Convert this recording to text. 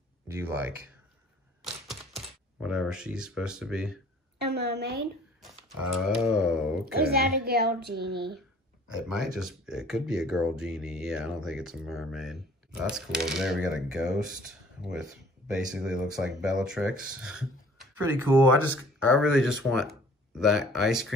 Do you like? Whatever she's supposed to be. A mermaid. Oh, okay. Is that a girl genie? It could be a girl genie. Yeah, I don't think it's a mermaid. That's cool. Over there we got a ghost with basically looks like Bellatrix. Pretty cool. I really just want that ice cream.